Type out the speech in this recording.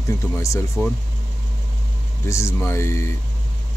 To my cell phone. This is my.